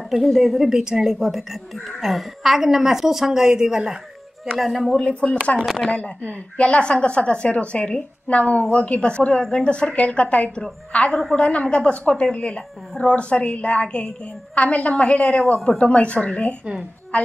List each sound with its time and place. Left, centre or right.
0.1 s a woman's voice: centre
0.7 s speech: centre
4.6 s a woman's voice: centre
4.9 s a woman's voice: centre
15.3 s speech: centre
15.8 s a woman's voice: left